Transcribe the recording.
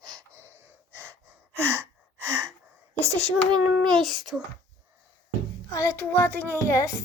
Jesteśmy w innym miejscu. Ale tu ładnie jest.